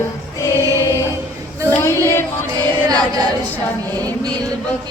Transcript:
নইলে মনের রাজার সনে মিলব।